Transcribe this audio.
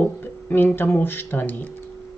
Mint a mostani.